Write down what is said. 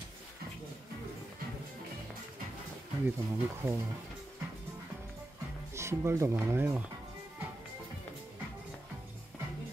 여기도 많고 신발도 많아요.